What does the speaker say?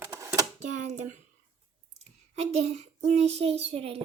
Geldim. Hadi yine şey sürelim.